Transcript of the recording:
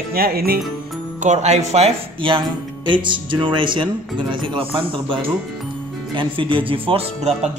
Ini Core i5 yang 8th generation, generasi ke-8 terbaru, Nvidia GeForce berapa?